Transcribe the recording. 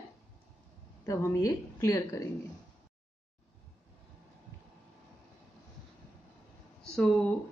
तब हम ये क्लियर करेंगे। सो।